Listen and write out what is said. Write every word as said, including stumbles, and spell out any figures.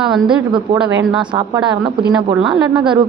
வந்து இப்போ போட வேண்டாம். சாப்பாடாக இருந்தால் புதினா போடலாம், இல்லாட்டினா கருவேப்பிலை.